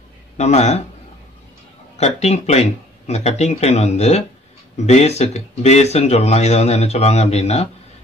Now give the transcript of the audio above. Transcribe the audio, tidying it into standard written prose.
நம்ம cutting plain, இந்த cutting plain வந்து பேஸுன்னு சொல்லலாம். இதை வந்து என்ன சொல்லுவாங்க அப்படின்னா